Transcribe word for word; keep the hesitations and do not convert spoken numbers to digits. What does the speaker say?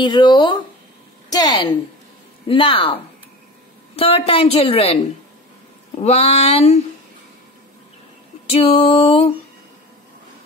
Zero, ten. Now, third time, children. One, two,